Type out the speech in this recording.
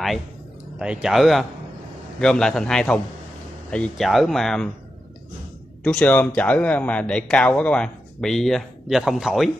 Tại chở gom lại thành hai thùng. Tại vì chở mà chú xe ôm chở mà để cao quá các bạn, bị giao thông thổi.